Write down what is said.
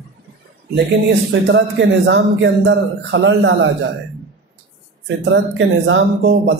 लेकिन इस फितरत के निज़ाम के अंदर खलल डाला जाए, फितरत के निज़ाम को।